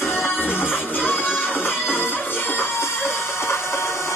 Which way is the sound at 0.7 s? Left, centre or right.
Left.